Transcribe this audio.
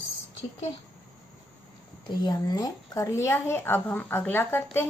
ठीक है, तो ये हमने कर लिया है। अब हम अगला करते हैं।